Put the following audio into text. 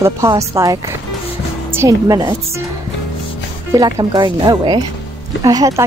For the past like 10 minutes, I feel like I'm going nowhere. I had like